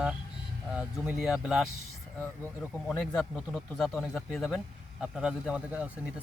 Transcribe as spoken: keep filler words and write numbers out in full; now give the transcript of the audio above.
জুমিলিয়া, blush, এরকম অনেক জাত, নতুনত্ব জাত অনেক জাত পেয়ে যাবেন। আপনারা যদি আমাদের কাছে নিতে।